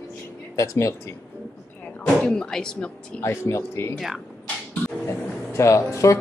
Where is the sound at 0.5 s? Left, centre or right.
Left.